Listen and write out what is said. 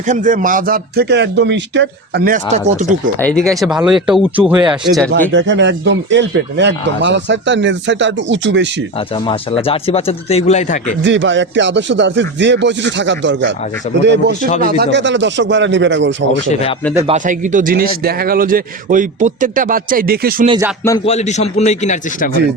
দেখেন যে মাজার থেকে একদম স্ট্রেট আর নেসটা কতটুকু। আর এইদিকে এসে ভালোই একটা উঁচু হয়ে আসছে আর কি। দেখেন একদম এল প্যাটার্ন, একদম মালার সাইডটা নেজের সাইডটা একটু উঁচু বেশি। আচ্ছা মাশাআল্লাহ, জার্সি বাচ্চাদের তো এগুলাই থাকে। জি ভাই, একটি আদর্শ জার্সি যে বৈশিষ্ট্য থাকার দরকার। যদি এই বৈশিষ্ট্য না থাকে তাহলে দর্শক ভাইরা নিবে না গরু, সমস্যা অবশ্যই ভাই, আপনাদের বাছাইকৃত জিনিস দেখা গেল যে ওই প্রত্যেকটা বাচ্চাই দেখে শুনে জাতমান কোয়ালিটি সম্পূর্ণই কেনার চেষ্টা করেন।